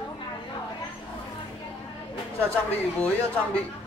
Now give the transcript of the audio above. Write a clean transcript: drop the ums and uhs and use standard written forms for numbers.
Xe trang bị với trang bị.